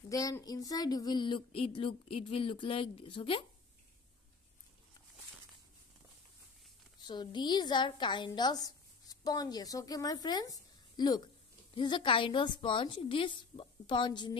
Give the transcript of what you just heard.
Then inside it will look like this. Okay, so these are kind of sponges. Okay, my friends, look, this is a kind of sponge. This sponge